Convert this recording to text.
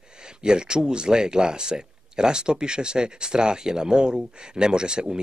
Jer ču zle glase. Rastopiše se, strah je na moru, ne može se umiriti.